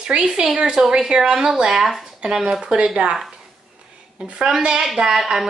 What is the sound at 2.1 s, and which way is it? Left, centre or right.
A woman's voice, centre.